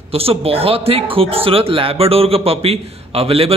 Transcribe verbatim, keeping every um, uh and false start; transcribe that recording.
दोस्तों बहुत ही खूबसूरत लैब्राडोर का पपी अवेलेबल।